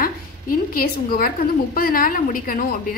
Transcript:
In case உங்கள் work வந்து 30 நாளில் முடிக்கணும் அப்படின்னா.